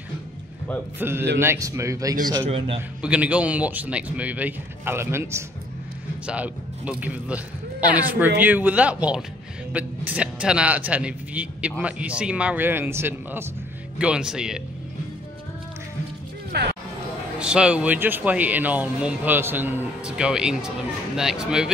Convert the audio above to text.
Well, for the next movie. So we're going to go and watch the next movie, Elements. So we'll give the honest review with that one. But 10 out of 10. If you see Mario in the cinemas, go and see it. So we're just waiting on one person to go into the next movie.